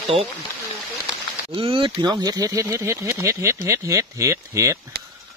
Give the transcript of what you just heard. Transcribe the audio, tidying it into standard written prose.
ตก อืด พี่น้อง เห็ด เห็ด เห็ด